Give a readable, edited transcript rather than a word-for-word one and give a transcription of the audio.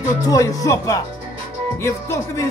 Твою жопа! И только.